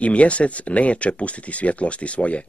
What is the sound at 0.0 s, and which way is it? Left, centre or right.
Speech, left.